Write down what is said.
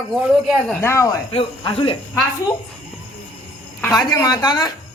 ગોળો ક્યાં છે? ના હોય. હાસુ લે. હાસુ. ખાજે માતાના.